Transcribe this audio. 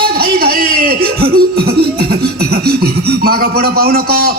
घाई घाई, मागा पुढं पाहू नको.